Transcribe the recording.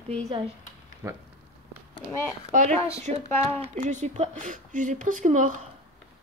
Paysage. Ouais. Mais Oh, là, pourquoi je peux pas? Je suis presque mort.